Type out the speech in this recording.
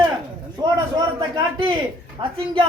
சோட சோரத்தை காட்டி அசிங்க.